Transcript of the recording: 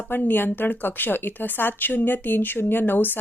नियंत्रण कक्ष इथं 703097.